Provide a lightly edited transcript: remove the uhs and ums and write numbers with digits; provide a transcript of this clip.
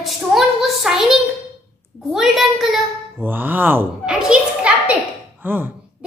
Stone was shining golden color. Wow. And he scrubbed it. Huh.